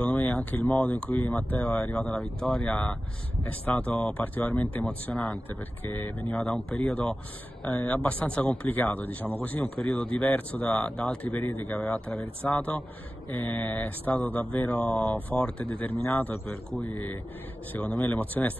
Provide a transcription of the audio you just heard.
Secondo me anche il modo in cui Matteo è arrivato alla vittoria è stato particolarmente emozionante, perché veniva da un periodo abbastanza complicato, diciamo così, un periodo diverso da altri periodi che aveva attraversato. È stato davvero forte e determinato, per cui secondo me l'emozione è